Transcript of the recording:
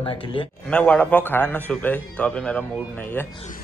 के लिए। मैं वड़ा पाव खाया ना सुबह, तो अभी मेरा मूड नहीं है।